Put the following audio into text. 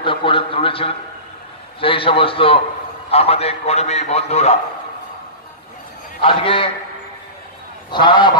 করে তুলেছিলেন সেই সমস্ত আমাদের কর্মী বন্ধুরা, আজকে সারা।